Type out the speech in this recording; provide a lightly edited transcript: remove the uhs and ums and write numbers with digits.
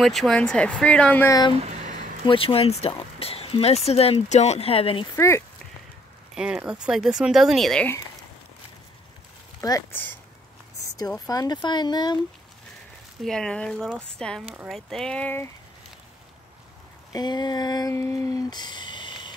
Which ones have fruit on them, which ones don't. Most of them don't have any fruit, and it looks like this one doesn't either. But it's still fun to find them. We got another little stem right there. And